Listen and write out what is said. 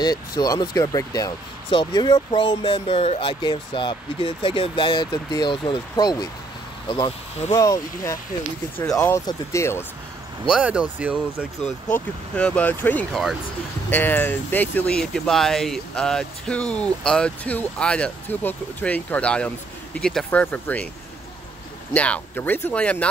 So I'm just gonna break it down. So if you're a pro member at GameStop, you can take advantage of deals known as Pro Week. Along well, you can search all sorts of deals. One of those deals includes Pokemon trading cards. And basically, if you buy two Pokemon trading card items, you get the third for free. Now, the reason why I'm not